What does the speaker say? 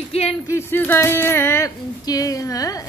Kiki and किशु का ये है कि है।